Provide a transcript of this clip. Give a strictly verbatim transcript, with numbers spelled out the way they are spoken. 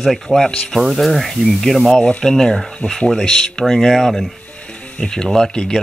As they collapse further, you can get them all up in there before they spring out, and if you're lucky, get